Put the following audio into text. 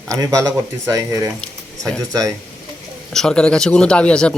আমি ভালো করতে চাই, হেরে সাহায্য চাই। সরকারের কাছে কোনো দাবি আছে?